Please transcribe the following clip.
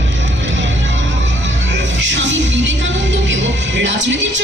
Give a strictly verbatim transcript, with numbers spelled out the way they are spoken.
স্বামী বিবেকানন্দকেও রাজনীতির।